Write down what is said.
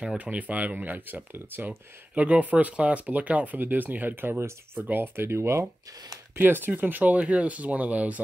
10 or 25, and I accepted it. So it'll go first class, but look out for the Disney head covers for golf. They do well. PS2 controller here. This is one of those.